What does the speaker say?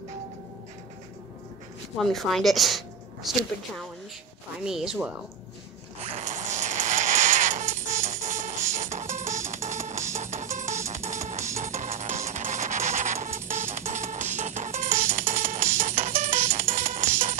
Let me find it. Stupid challenge by me as well.